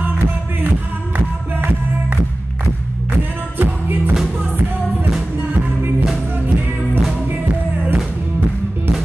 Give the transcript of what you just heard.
Right behind my back. And I'm talking to myself at night because I can't forget.